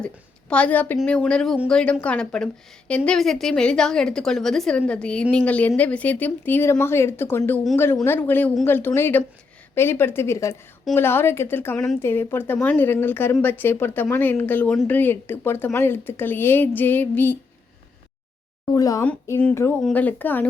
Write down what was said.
பாதுகாப்பின்மை உணர்வு உங்களிடம் காணப்படும். எந்த விஷயத்தையும் எளிதாக எடுத்துக்கொள்வது சிறந்தது. நீங்கள் எந்த விஷயத்தையும் தீவிரமாக எடுத்துக்கொண்டு உங்கள் உணர்வுகளை உங்கள் துணையிடம் வெளிப்படுத்துவீர்கள். உங்கள் ஆரோக்கியத்தில் கவனம் தேவை. பொருத்தமான நிறங்கள் கரும்பச்சை. பொருத்தமான எண்கள் 1, 8. பொருத்தமான எழுத்துக்கள் AJV. துலாம், இன்று உங்களுக்கு.